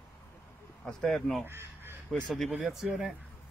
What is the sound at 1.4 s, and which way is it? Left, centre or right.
Crow, right.